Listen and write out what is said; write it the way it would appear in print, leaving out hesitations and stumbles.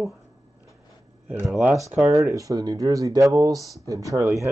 And our last card is for the New Jersey Devils and Charlie.